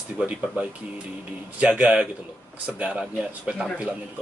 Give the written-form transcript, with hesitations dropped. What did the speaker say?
Juga diperbaiki, dijaga gitu loh kesegarannya supaya tampilannya juga.